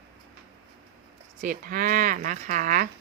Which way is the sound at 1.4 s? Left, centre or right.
Right.